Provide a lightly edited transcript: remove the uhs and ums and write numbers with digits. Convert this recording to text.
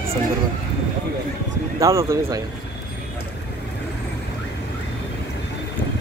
संदर्भात दादा तुम्ही सांगा.